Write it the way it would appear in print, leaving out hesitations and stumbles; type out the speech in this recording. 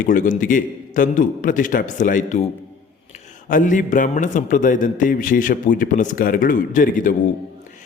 ಗಳೊಂದಿಗೆ ತಂದು ಪ್ರತಿಷ್ಠಾಪಿಸಲಾಯಿತು. ಅಲ್ಲಿ ಬ್ರಾಹ್ಮಣ ಸಂಪ್ರದಾಯದಂತೆ ವಿಶೇಷ ಪೂಜೆ ಪುನಸ್ಕಾರಗಳು ಜರುಗಿದವು.